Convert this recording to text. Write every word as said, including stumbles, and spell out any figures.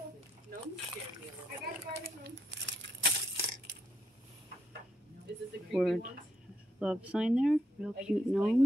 Word love sign there. Real cute gnome.